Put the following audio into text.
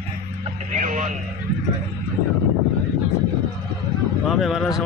वहाँ पे हमारा।